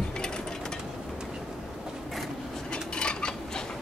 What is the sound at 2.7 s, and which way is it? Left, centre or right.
Dishes, left.